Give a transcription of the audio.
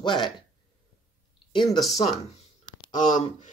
Wet in the sun.